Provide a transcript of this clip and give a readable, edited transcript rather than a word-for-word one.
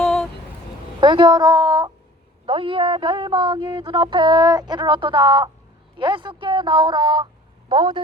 회개하라. 너희의 멸망이 눈앞에 이르렀도다. 예수께 나오라. 모든.